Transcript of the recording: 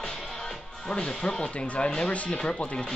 What are the purple things? I've never seen the purple things.